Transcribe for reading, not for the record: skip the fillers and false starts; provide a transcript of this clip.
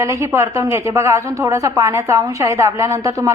ही परतवून घ्यायचे. बघा, अजून थोडासा पाण्याचा अंश आहे, दाबल्यानंतर तुम्हाला.